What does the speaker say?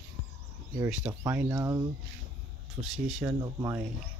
Here's the final position of my